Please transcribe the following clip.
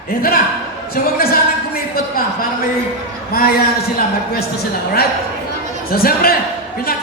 Ito na. So wag na sanang kumipot pa para may maya na sila, may pwesto sila, alright? So siyempre,